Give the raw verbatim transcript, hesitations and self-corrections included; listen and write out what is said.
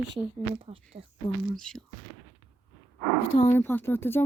Şehrini patlat. Olamaz ya. Bir tane patlatacağım.